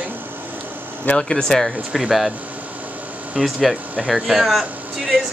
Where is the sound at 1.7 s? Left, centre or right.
Centre.